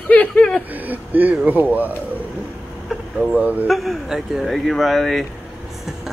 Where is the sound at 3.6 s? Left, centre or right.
Centre.